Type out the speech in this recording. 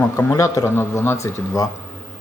Акумулятора на 12,2.